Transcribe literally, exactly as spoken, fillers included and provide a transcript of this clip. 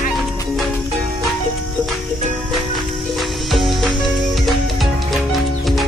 (no speech)